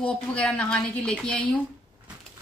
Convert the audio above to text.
Soap वगैरह नहाने के लेके आई हूँ।